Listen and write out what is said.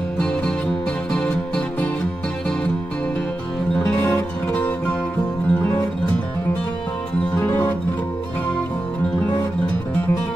(no speech)